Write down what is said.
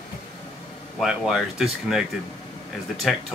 White wires disconnected as the tech